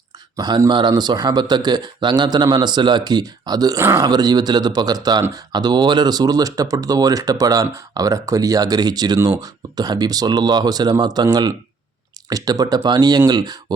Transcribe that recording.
മഹാന്മാർ അന്ന് സ്വഹാബത്തൊക്കെ അതങ്ങനെ തന്നെ മനസ്സിലാക്കി അത് അവരുടെ ജീവിതത്തിൽ അത് പകർത്താൻ, അതുപോലെ റസൂലുള്ള ഇഷ്ടപ്പെട്ടതുപോലെ ഇഷ്ടപ്പെടാൻ അവരൊക്കെ വലിയ ആഗ്രഹിച്ചിരുന്നു. മുത്ത് ഹബീബ് സല്ലല്ലാഹു അലൈഹി വസല്ലമ തങ്ങൾ ഇഷ്ടപ്പെട്ട പാനീയങ്ങൾ.